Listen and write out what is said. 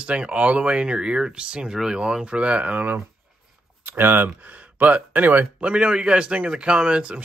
Thing all the way in your ear. It just seems really long for that. I don't know. But anyway, let me know what you guys think in the comments. I'm